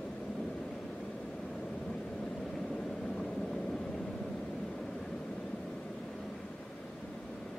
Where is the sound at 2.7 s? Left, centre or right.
Centre.